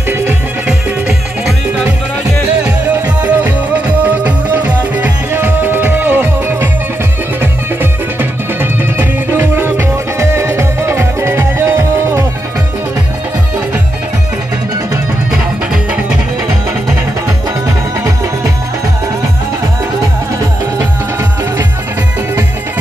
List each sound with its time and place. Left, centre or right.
0.7 s music: centre
3.2 s music: right
7.8 s music: right
17.6 s music: right